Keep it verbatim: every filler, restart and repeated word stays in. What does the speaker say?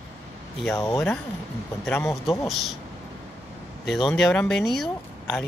Y ahora encontramos dos. ¿De dónde habrán venido?